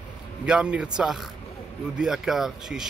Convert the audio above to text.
גם נרצח יהודי יקר.